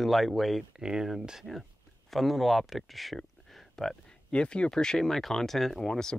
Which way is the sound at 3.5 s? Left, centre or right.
Centre.